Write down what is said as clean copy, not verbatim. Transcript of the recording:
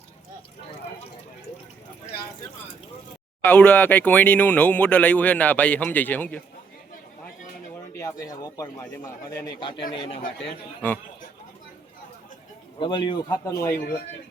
આવડા કંઈક વણીનું નવું મોડલ આવ્યું છે ને, આ ભાઈ સમજાય છે, શું કે? 5 વર્ષની વોરંટી આપે છે ઓપરમાં, જેમાં હળે નહીં, કાટે નહીં, એના માટે. ડબલ્યુ ખાતાનું આવ્યું છે.